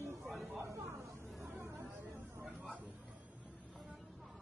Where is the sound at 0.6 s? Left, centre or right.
Right.